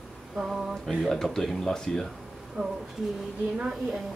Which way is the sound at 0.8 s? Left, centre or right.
Centre.